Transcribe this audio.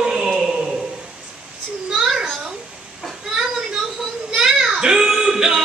Tomorrow? But I want to go home now. Do not.